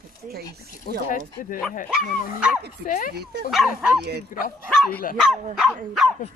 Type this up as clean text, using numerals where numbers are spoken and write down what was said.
Und hat man noch nie gesehen und hat gerade spielen. Ja, einfach.